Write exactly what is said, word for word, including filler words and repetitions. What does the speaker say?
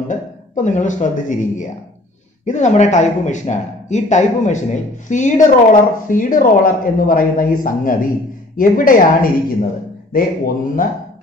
അപ്പോൾ നിങ്ങൾ ശ്രദ്ധിച്ചിരിക്കുക. ഇത് നമ്മുടെ ടൈപ്പ് മെഷീനാണ്. ഈ ടൈപ്പ് മെഷീനിൽ feed roller feed roller എന്ന് പറയുന്ന ഈ സംഗതി എവിടെയാണ് ഇരിക്കുന്നത്? ദേ ഒന്ന്.